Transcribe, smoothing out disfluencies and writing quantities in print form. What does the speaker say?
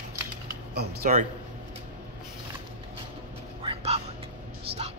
Oh, sorry. We're in public. Stop.